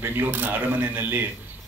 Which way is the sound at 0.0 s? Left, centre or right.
Right.